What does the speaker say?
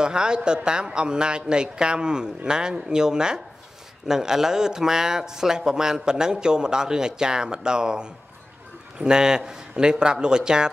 ហើយទៅតាមអំណាចនៃកម្មណាញោមណា។ នឹងឥឡូវអាត្មាស្លេះប្រមាណប៉ុណ្ណឹង ចូលមកដល់រឿងអាចារ្យម្ដងណា។ នេះប្រាប់លោកអាចារ្យ។